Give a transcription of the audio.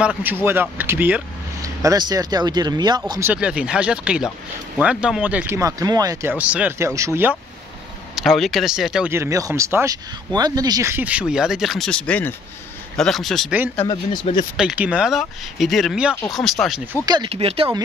راكم تشوفوا هذا الكبير، هذا السعر تاعو يدير 135، حاجة ثقيلة. وعندنا موديل كيما ال moyen تاعو الصغير تاعو شوية، هاوليك هذا السعر تاعو يدير 115. وعندنا اللي يجي خفيف شوية، هذا يدير 75,000، هذا 75. اما بالنسبة للثقيل كيما هذا يدير 115,000، وكان الكبير تاعو.